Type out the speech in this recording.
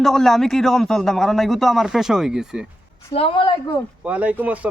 করলে আমি কি রকম চলতাম, কারণ এগু তো আমার পেশা অই গেছে। আসসালামু আলাইকুম। ওয়ালাইকুম আসসালাম।